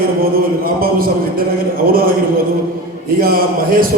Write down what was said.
ಆಗಿರ್ಬೋದು, ರಾಂಬಾಬು ಸರ್ ವಿದ್ಯಾನಗರ್ ಅವರು ಆಗಿರ್ಬೋದು, ಈಗ ಮಹೇಶ್.